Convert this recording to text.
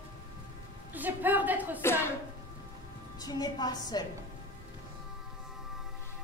J'ai peur d'être seule. Tu n'es pas seule.